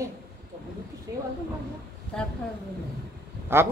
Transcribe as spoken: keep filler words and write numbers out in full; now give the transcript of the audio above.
तो गुरु की सेवा में लग। आप।